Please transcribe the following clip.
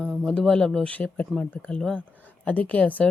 Madhubala blouse shape cut ಮಾಡಬೇಕಲ್ವ, ಅದಕ್ಕೆ.